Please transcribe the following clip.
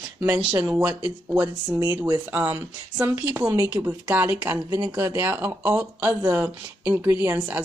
Mention what it's made with. Some people make it with garlic and vinegar. There are all other ingredients as